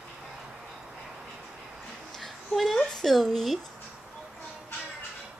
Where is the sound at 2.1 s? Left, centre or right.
Centre.